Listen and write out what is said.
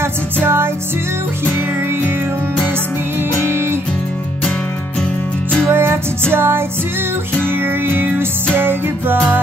Have to die to hear you miss me? Do I have to die to hear you say goodbye?